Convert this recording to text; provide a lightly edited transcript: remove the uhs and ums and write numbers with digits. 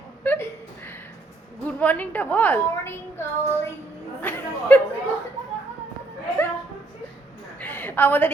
Good মর্নিংটা বল। আমাদের।